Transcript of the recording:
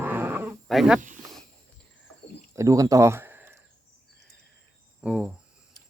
ไปครับ ไปดูกันต่อ โอ้